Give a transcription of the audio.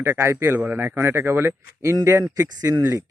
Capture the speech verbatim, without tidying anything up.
এটাকে আইপিএল বলে না, এখন এটাকে বলে Indian fixing league.